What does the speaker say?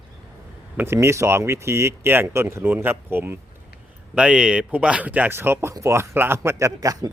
มันจะมีสองวิธีแกล้งต้นขนุนครับ ผม ได้ผู้บ่าวจากสปปลาวมาจัดการ